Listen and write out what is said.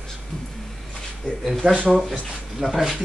El caso es la práctica.